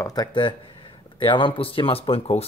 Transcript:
Tak to je, já vám pustím aspoň kousek.